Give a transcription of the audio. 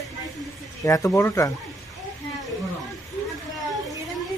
এত বড়টা?